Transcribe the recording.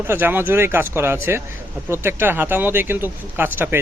জামা জুড়েই কাজ করা আছে, আর প্রত্যেকটা হাতার মধ্যেই কিন্তু কাজটা পেয়ে।